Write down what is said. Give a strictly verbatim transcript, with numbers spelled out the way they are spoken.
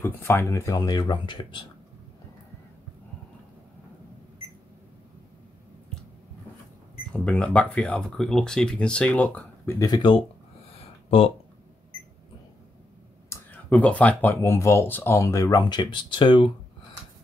We can find anything on these RAM chips. I'll bring that back for you to have a quick look, see if you can see. Look, a bit difficult, but we've got five point one volts on the RAM chips two.